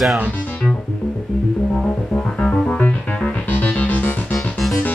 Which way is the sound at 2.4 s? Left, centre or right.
Centre.